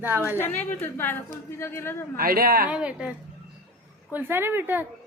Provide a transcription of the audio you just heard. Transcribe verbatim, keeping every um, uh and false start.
नाही भेटत बारा कुल्फीचा गेला जमा. आयडिया. नाही भेटत, कुल्फ्या नाही भेटत.